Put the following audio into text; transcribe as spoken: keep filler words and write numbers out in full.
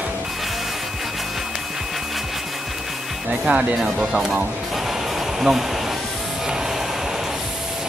来看它连了多少毛，弄。